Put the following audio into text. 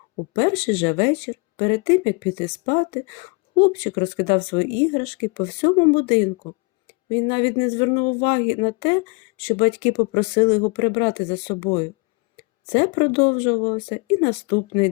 У перший же вечір, перед тим як піти спати, хлопчик розкидав свої іграшки по всьому будинку. Він навіть не звернув уваги на те, що батьки попросили його прибрати за собою. Це продовжувалося і наступний.